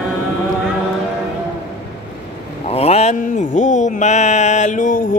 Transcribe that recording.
Anhu maluhu.